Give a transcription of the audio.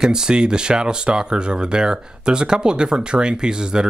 Can see the Shadowstalkers over there. There's a couple of different terrain pieces that are